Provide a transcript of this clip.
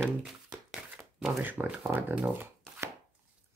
Mache ich mal gerade noch.